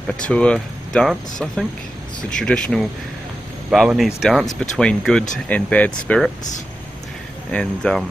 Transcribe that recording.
Batur dance, I think. It's a traditional Balinese dance between good and bad spirits. And